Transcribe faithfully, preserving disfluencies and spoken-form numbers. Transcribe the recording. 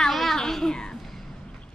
Cam.